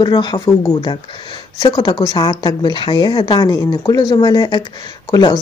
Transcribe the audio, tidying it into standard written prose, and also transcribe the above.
بالراحة في وجودك. ثقتك وسعادتك بالحياة هتعني إن كل زملائك، كل.